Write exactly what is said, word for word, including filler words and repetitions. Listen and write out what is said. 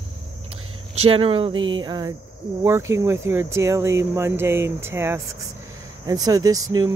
Generally, uh, working with your daily mundane tasks. And so this new